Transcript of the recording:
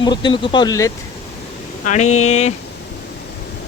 मृत्युमुखी पावलेले आहेत आणि.